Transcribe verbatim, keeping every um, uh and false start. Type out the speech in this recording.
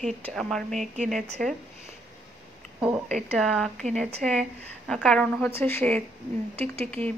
Hit আমার মেয়ে কিনেছে। ও এটা কিনেছে কারণ হচ্ছে সে টিকটিকি।